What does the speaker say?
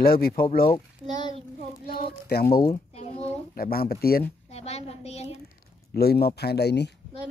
លើពិភពលោក លើពិភពលោក ទាំងមូល ទាំងមូល ដែលបានប្រទាន ដែលបានប្រទាន លុយមកផែនដីនេះ។